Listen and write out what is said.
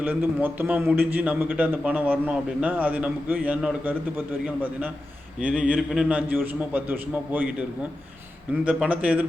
மொத்தமாக முடிஞ்சு நம்மக்கிட்ட அந்த பணம் வரணும் அப்படின்னா அது நமக்கு என்னோடய கருத்து பொறுத்த வரைக்கும் பார்த்தீங்கன்னா இது இருப்பினும் இன்னும் 5 வருஷமோ 10 வருஷமோ போய்கிட்டு இருக்கும். இந்த பணத்தை.